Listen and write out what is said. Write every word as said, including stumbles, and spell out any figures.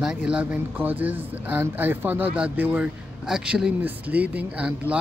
nine eleven causes, and I found out that they were actually misleading and lying.